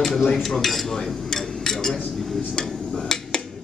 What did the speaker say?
And later on that night, like the rest was like murder.